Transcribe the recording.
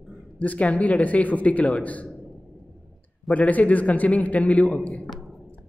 This can be, let us say, 50 kilohertz. But let us say this is consuming 10 milli, okay.